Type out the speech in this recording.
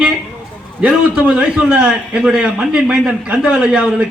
79 வயசுள்ள எங்களுடைய மண்ணின் மைந்தன் கந்தவேல் ஐயா அவர்களுக்கு.